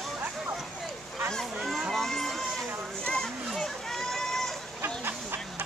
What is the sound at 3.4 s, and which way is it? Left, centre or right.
Run, centre.